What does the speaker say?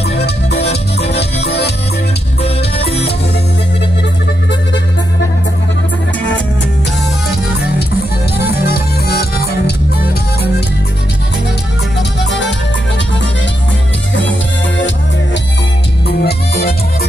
(no speech)